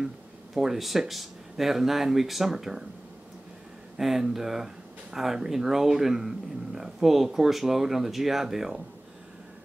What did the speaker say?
1946, they had a 9-week summer term. And I enrolled in full course load on the GI Bill.